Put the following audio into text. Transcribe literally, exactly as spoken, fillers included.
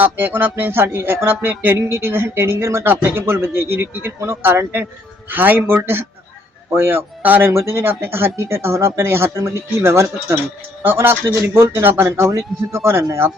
আপনি এখন আপনি এখন আপনি ট্রেনিং দিতে গেছেন, ট্রেনিংয়ের মধ্যে আপনাকে বলবে যে ইলেকট্রিকের কোনো কারেন্টের হাই ভোল্টেজ ওই তারের মধ্যে যদি আপনাকে হাত দিতে, তাহলে আপনার এই হাতের মধ্যে কী ব্যবহার করতে হবে। তখন আপনি যদি বলতে না পারেন তাহলে কিছু তো করার নাই।